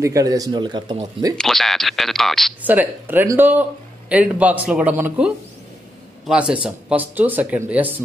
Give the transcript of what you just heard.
Record చేసిన వాళ్ళకి అర్థమవుతుంది. Plus add. Edit box. సరే, రెండో ఎడిట్ బాక్స్లో కూడా మనకు రాసేసాం, first second yes.